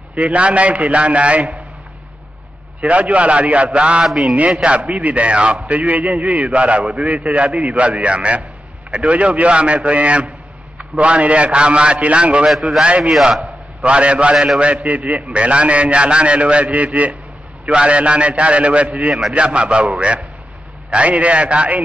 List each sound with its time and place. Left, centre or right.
0.1 s a man's voice: right
2.8 s a man's voice: right
4.0 s a man's voice: centre
4.6 s a man's voice: right
12.4 s a man's voice: centre
12.8 s a man's voice: right
13.3 s a sound: centre
13.8 s a man's voice: right